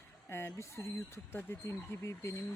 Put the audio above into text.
Bir sürü YouTube'da dediğim gibi benim.